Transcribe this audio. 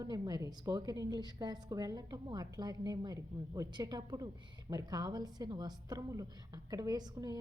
మరి spoken English క్లాస్కి వెళ్ళటము, అట్లాగనే మరి వచ్చేటప్పుడు మరి కావలసిన వస్త్రములు అక్కడ వేసుకునే.